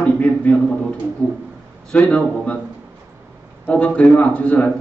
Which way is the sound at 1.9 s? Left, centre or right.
Centre.